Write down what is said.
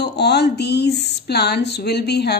So all these plants will be having